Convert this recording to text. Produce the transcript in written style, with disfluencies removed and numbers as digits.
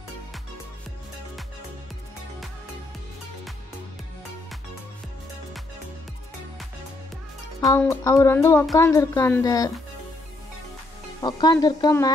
அவர் வந்து உக்காந்துருக்க.